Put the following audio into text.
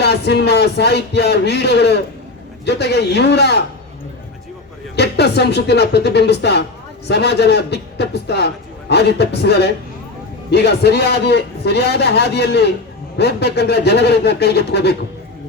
Cinema, ಸಾಹಿತ್ಯ, ವಿಡಿಯೋಗಳು ಜೊತೆಗೆ ಇವರ ಕೆಟ್ಟ ಸಂಸ್ಕೃತಿನ ಪ್ರತಿಬಿಂಬಿಸ್ತಾ ಸಮಾಜನ ದಿಕ್ ತಪ್ಪಿಸ್ತಾ ಹಾದಿ ತಪ್ಪಿಸಿದ್ದಾರೆ. ಈಗ ಸರಿಯಾದ ಹಾದಿಯಲ್ಲಿ ಹೋಗ್ಬೇಕಂದ್ರೆ ಜನಗಳಿಂದ ಕೈಗೆತ್ಕೋಬೇಕು.